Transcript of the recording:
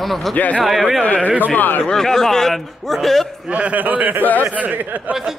Don't know Hoopty? Yeah, yeah, we know Hoopty. Come on, we're hip. We're hip. Yeah. Well, I think.